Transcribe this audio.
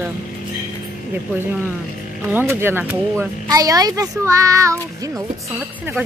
Depois de um longo dia na rua. Aí, oi, pessoal! De novo, só com esse negócio.